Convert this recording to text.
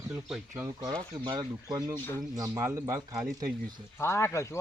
પેલું પૈસાનું કરો કે મારા દુકાનનું બધું માલ બાલ ખાલી થઈ ગયું છે. હા, કશું.